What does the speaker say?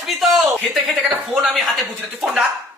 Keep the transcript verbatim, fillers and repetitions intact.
তো খেতে খেতে একটা ফোন আমি হাতে বুঝি না, তুই ফোন রাখ।